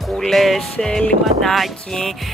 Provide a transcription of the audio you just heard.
Κούλες, λιμανάκι.